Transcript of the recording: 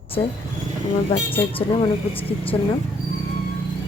আমার বাচ্চার জন্য, মানে পুচকির জন্য।